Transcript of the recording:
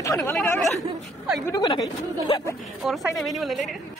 थांनोबालाय आङो आइ गोदौ मोनाखै अर सायनाय बायदि मोनलायलायदों।